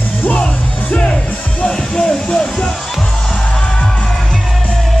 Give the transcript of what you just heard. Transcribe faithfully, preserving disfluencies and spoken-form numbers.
One, two, one, two, three, go.